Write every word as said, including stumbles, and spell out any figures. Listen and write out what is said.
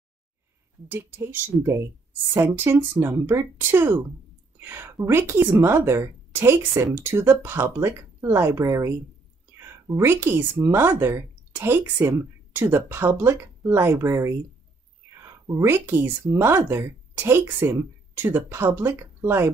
Dictation Day, sentence number two. Ricky's mother takes him to the public library. Ricky's mother takes him to the public library. Ricky's mother takes him to the public library.